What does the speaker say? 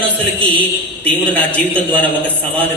యవనస్తులకి దేవుడు నా జీవితం ద్వారా ఒక సవాలు.